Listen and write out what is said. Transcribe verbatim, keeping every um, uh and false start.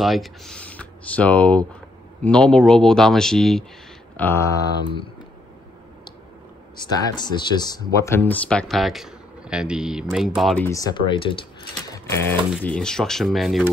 Like. So normal Robo Damashii um, stats, it's just weapons, backpack, and the main body separated, and the instruction manual.